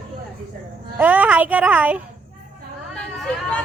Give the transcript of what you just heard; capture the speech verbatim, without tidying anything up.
अ हाय करा, हाय.